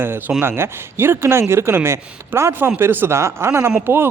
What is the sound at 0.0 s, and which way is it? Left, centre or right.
Speech, right.